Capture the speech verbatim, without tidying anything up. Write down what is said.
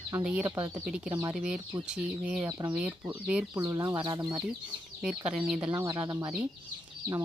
அந்த ஈரப்பதத்தை பிடிக்கிற மாதிரி, வேர்பூச்சி, வேர் அப்புறம் வேர்ப்பு வேர்ப்புழுலாம் வராத மாதிரி, வேர்க்கரணி இதெல்லாம் வராத மாதிரி நம்ம.